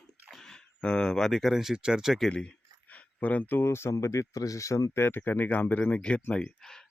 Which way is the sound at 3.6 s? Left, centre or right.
Left.